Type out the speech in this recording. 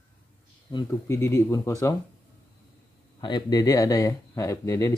Untuk VDD pun kosong. HFDD ada ya, HFDD di